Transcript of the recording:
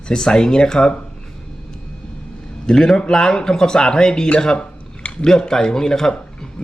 ใสๆอย่างนี้นะครับ อย่าลืมนะครับล้างทำความสะอาดให้ดีนะครับ เลือดไก่พวกนี้นะครับ